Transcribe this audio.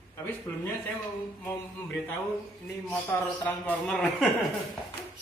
Tapi sebelumnya saya mau memberitahu ini motor Transformer.